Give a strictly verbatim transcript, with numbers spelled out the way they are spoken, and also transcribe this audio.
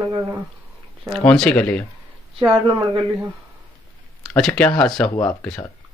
कौन सी गली है? चार नंबर गली है। अच्छा, क्या हादसा हुआ आपके साथ?